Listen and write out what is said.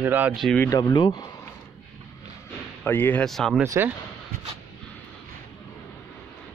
रहा GVW और ये है सामने से।